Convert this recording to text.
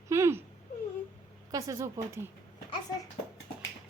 कसं झोपवते? असं.